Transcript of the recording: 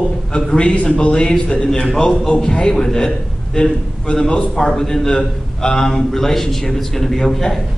Agrees and believes that, and they're both okay with it, then for the most part within the relationship, it's going to be okay.